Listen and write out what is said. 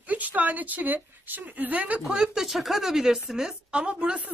3 tane çivi. Şimdi üzerine koyup da çakabilirsiniz. Ama burası